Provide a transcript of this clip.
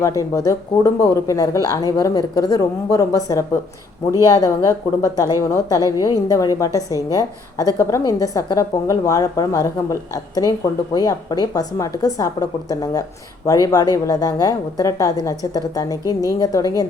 வழிபாட்டின் போது குடும்ப உறுப்பினர்கள் அனைவரும் இருக்கிறது ரொம்ப ரொம்ப சிறப்பு. முடியாதவங்க குடும்ப தலைவனோ தலைவியோ இந்த வழிபாட்டை செய்யுங்க. அதுக்கப்புறம் இந்த சக்கரை பொங்கல், வாழைப்பழம், அருகம்புல் அத்தனையும் கொண்டு போய் அப்படியே பசுமாட்டுக்கு சாப்பிட கொடுத்துடணுங்க. வழிபாடு இவ்வளோதாங்க. உத்திரட்டாதி நட்சத்திரத்தை அன்னைக்கு நீங்கள் தொடங்கி.